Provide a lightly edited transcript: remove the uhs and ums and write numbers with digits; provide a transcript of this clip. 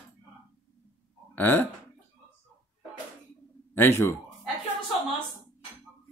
Hã? Hein, Ju? É porque eu não sou mansa.